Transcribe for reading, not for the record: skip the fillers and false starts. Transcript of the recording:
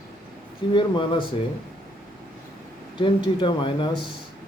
Q এর মান আছে tan theta minus.